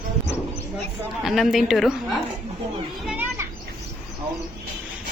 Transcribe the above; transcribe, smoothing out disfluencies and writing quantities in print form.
అన్నం తింటారు.